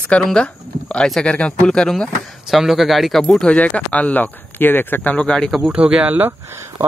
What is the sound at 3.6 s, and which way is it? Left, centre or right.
Speech, left.